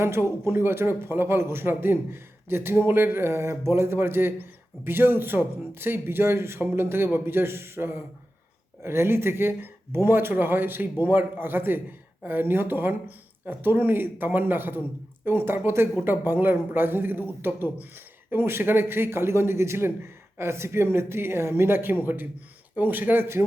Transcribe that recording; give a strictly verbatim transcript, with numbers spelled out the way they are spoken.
বিধানসভা উপনির্বাচনের ফলাফল ঘোষণার দিন যে তৃণমূলের বলা যেতে পারে যে বিজয় উৎসব, সেই বিজয় সম্মেলন থেকে বা বিজয় র্যালি থেকে বোমা ছোড়া হয়। সেই বোমার আঘাতে নিহত হন তরুণী তামান্না খাতুন এবং তারপর থেকে গোটা বাংলার রাজনীতি কিন্তু উত্তপ্ত। এবং সেখানে সেই কালীগঞ্জে গেছিলেন সিপিএম নেত্রী মীনাক্ষী মুখার্জি এবং সেখানে তৃণমূল।